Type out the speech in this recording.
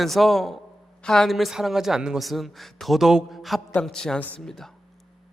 하나님을 사랑하지 않는 것은 더더욱 합당치 않습니다.